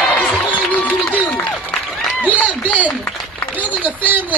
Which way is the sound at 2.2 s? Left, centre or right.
Left.